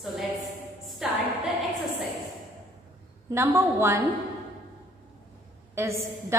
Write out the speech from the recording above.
So let's start the exercise. Number 1 is